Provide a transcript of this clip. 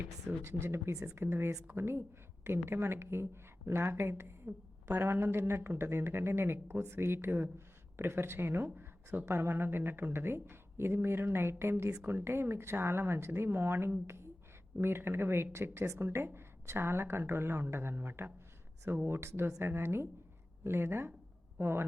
చిన్న చిన్న పీసెస్ కింద వేసుకొని తింటే మనకి, నాకైతే పరమాన్నం తిన్నట్టు ఉంటుంది. ఎందుకంటే నేను ఎక్కువ స్వీట్ ప్రిఫర్ చేయను. సో పరమాన్నం తిన్నట్టు ఉంటుంది. ఇది మీరు నైట్ టైం తీసుకుంటే మీకు చాలా మంచిది. మార్నింగ్కి మీరు కనుక వెయిట్ చెక్ చేసుకుంటే చాలా కంట్రోల్లో ఉంటుంది అనమాట. సో ఓట్స్ దోశ కానీ లేదా ఓవర్.